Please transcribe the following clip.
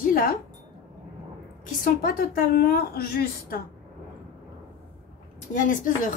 Là, qui sont pas totalement justes. Il y a une espèce de